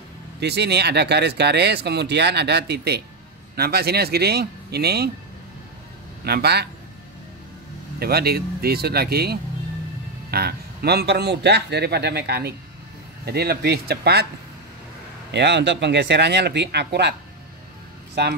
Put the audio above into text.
Di sini ada garis-garis, kemudian ada titik. Nampak sini Mas Giring? Ini nampak? Coba disut lagi. Nah, mempermudah daripada mekanik. Jadi lebih cepat ya, untuk penggeserannya lebih akurat.